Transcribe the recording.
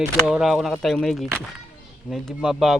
Medyo ora ako nakatayo mahigit. Medyo mabago.